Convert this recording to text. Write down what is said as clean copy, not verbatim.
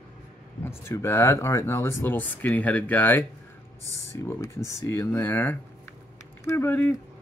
That's too bad. All right, now this little skinny-headed guy. Let's see what we can see in there. Come here, buddy.